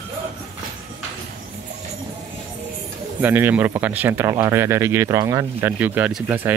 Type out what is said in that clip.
Dan ini merupakan central area dari Gili Trawangan, dan juga di sebelah saya